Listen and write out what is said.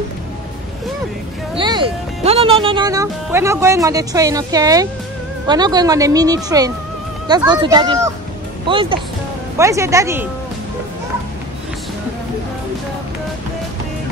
Yeah. No, no, no, no, no, no. We're not going on the train, okay? We're not going on the mini train. Let's go to daddy. Who is that? Where's your daddy?